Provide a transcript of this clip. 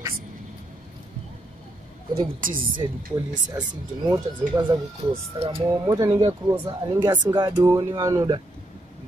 Kwete kutizisa hedu polisi, asi kuti mota dzinokwanisa kucrossa. Saka mota inenge yacrossa, anenge asingadiwo nevanoda.